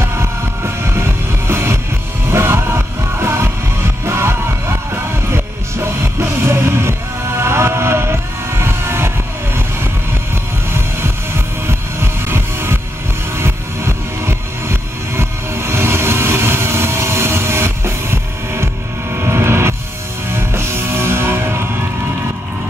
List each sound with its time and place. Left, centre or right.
0.9 s music: right
6.1 s music: right
11.6 s music: right
19.1 s vehicle: right
20.3 s music: right